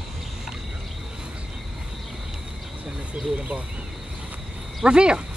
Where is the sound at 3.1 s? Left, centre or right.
Right.